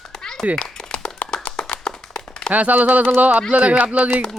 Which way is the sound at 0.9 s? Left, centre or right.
Left.